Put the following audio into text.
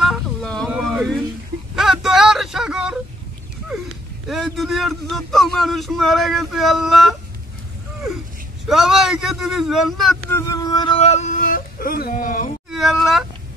দয়ার সাগর, এই দুনিয়ার যত মানুষ মারা গেছে আল্লাহ, সবাইকে তুমি জান্নাত নসিব করো আল্লাহ। আল্লাহ।